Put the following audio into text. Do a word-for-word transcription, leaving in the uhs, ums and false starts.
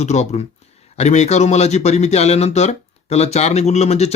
सूत्र वापरून. आणि मग एका रुमालाची परिमिती आल्यानंतर त्याला चारने गुणलं म्हणजे.